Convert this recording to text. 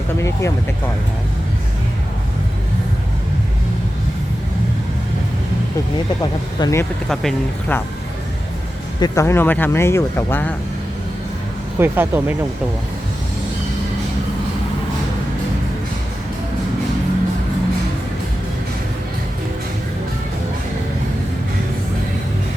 ก็ไม่ได้เที่ยวเหมือนแต่ก่อนแล้ว ตึกนี้แต่ก่อนครับตอนนี้แต่ก่อนเป็นคลับ ติดต่อให้โนมาทำให้อยู่แต่ว่า คุยค่าตัวไม่ลงตัว